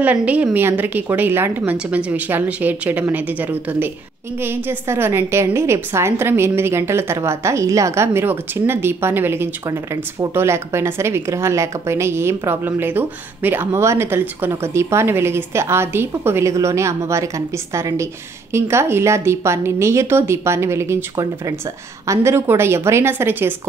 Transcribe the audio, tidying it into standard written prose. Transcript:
అండి మీ అందరికీ కూడా ఇలాంటి మంచి మంచి విషయాలను షేర్ చేయడం అనేది జరుగుతుంది. ఇంకా ఏం చేస్తారు అని అంటే అండి, రేపు సాయంత్రం 8 గంటల తర్వాత ఇలాగా మీరు ఒక చిన్న దీపాన్ని వెలిగించుకోండి ఫ్రెండ్స్. ఫోటో లేకపోయినా సరే, విగ్రహం లేకపోయినా ఏం ప్రాబ్లం లేదు. మీరు అమ్మవారిని తలుచుకొని ఒక దీపాన్ని వెలిగిస్తే ఆ దీపపు వెలుగులోనే అమ్మవారి కనిపిస్తారండి. ఇంకా ఇలా దీపాన్ని నెయ్యితో దీపాన్ని వెలిగించుకోండి ఫ్రెండ్స్. అందరూ కూడా ఎవరైనా సరే చేసుకో.